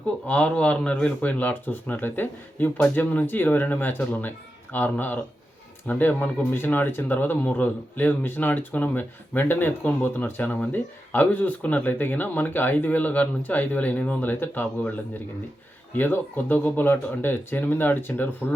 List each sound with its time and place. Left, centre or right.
0.3 s speech: centre
16.0 s speech: left